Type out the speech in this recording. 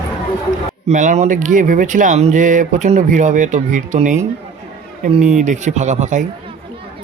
মেলার মধ্যে গিয়ে ভেবেছিলাম যে প্রচণ্ড ভিড় হবে, তো ভিড় তো নেই, এমনি দেখছি ফাঁকা ফাঁকাই।